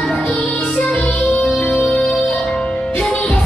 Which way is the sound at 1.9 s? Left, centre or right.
Centre.